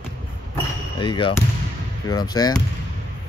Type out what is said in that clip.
There you go. See what I'm saying?